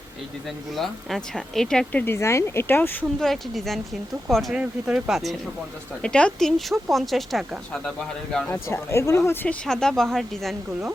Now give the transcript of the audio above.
এই ডিজাইনগুলা। আচ্ছা, এটা একটা ডিজাইন, এটাও সুন্দর একটা ডিজাইন কিন্তু কটনের ভিতরে পাচ্ছেন। 350 টাকা। এটাও 350 টাকা। সাদা বাহারের গার্মেন্টস। আচ্ছা, এগুলো হচ্ছে সাদা বাহার ডিজাইনগুলো।